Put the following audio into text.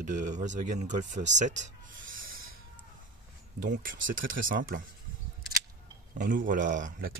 De Volkswagen Golf 7. Donc c'est très très simple. On ouvre la clé.